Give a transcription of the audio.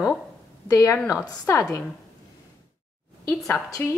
No, they are not studying. It's up to you.